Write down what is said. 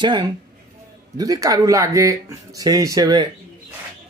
যদি কারু লাগে সেই হিসেবে।